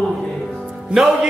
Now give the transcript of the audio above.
No.